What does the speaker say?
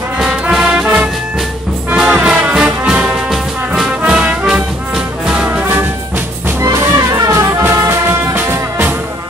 (no speech)